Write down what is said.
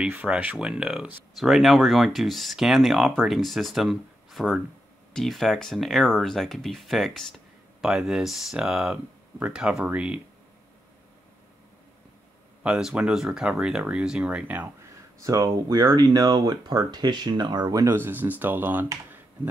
Refresh Windows. So right now we're going to scan the operating system for defects and errors that could be fixed by this recovery, by this Windows recovery that we're using right now. So we already know what partition our Windows is installed on, and